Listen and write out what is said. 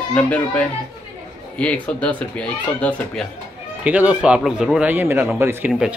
90 रुपये, ये 110 रुपया, 110 रुपया। ठीक है दोस्तों, आप लोग ज़रूर आइए, मेरा नंबर स्क्रीन पे।